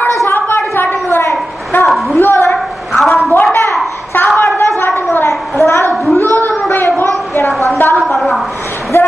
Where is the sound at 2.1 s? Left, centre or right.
Left.